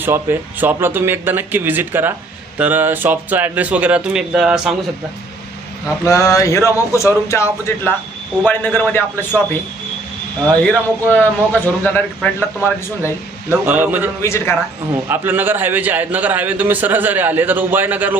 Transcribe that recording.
Shop आहे. शॉपला तुम्ही एकदा नक्की व्हिजिट करा. तर शॉपचा ॲड्रेस वगैरे तुम्ही एकदा सांगू शकता? आपलं हिरो मोको शोरूमच्या ऑपोजिटला उबाळे नगरमध्ये आपलं शॉप आहे. हिरो मोका शोरूमच्या डायरेक्ट फ्रंटला तुम्हाला दिसून जाईल. लवकर विजिट करा. हो, आपलं नगर हायवे जे आहे, नगर हायवे तुम्ही सरळ जरी आले तर उबाळे नगर.